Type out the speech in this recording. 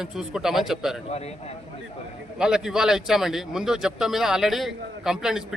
చూసుకుంటామని చెప్పారండి. వాళ్ళకి ఇవాళ ఇచ్చామండి. ముందు జెప్టో మీద ఆల్రెడీ కంప్లైంట్.